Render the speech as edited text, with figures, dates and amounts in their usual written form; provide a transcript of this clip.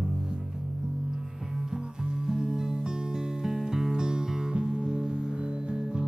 (no speech)